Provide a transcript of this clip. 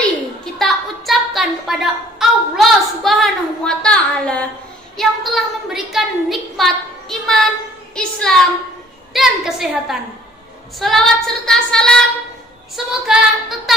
Kita ucapkan kepada Allah Subhanahu wa Ta'ala yang telah memberikan nikmat iman, Islam, dan kesehatan. Salawat serta salam semoga tetap